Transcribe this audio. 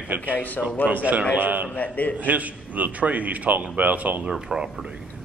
Okay, so what does that measure from that ditch? The tree he's talking about is on their property.